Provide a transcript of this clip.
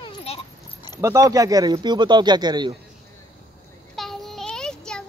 बताओ क्या कह रही हो पीयू, बताओ क्या कह रही हो? पहले जब।